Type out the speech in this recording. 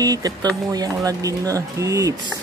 Ketemu yang lagi ngehits.